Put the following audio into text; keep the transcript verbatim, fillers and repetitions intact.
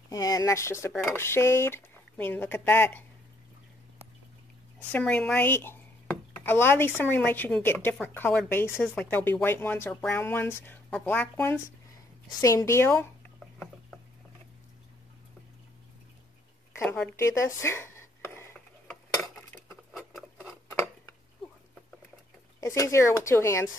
And that's just a barrel shade. I mean, look at that. Simmering light. A lot of these simmering lights you can get different colored bases, like there'll be white ones or brown ones or black ones. Same deal. Kind of hard to do this. It's easier with two hands.